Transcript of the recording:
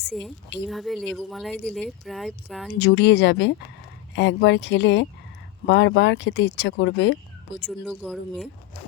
এইভাবে লেবু মালাই দিলে প্রায় প্রাণ জুড়িয়ে যাবে। একবার খেলে বারবার খেতে ইচ্ছা করবে প্রচণ্ড গরমে।